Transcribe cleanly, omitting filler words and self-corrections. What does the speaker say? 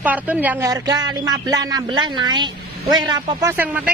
Fortuner yang harga 15 16 naik. Weh, rapopo, sing penting.